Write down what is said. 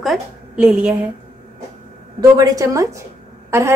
कर ले लिया है। 2 बड़े चम्मच अरहर।